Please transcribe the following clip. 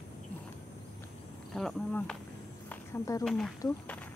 Kalau memang sampai rumah tuh.